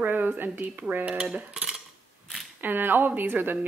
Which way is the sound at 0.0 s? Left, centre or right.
Right.